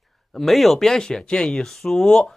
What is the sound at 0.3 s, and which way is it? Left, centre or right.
Speech, centre.